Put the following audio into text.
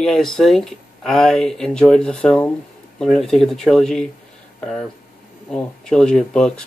You guys think? I enjoyed the film. Let me know what you think of the trilogy, or, well, trilogy of books.